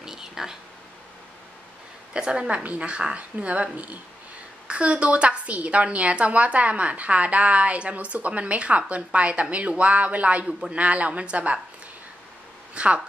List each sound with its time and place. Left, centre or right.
0.0 s a sound: centre
2.1 s a woman's voice: centre
12.7 s a woman's voice: right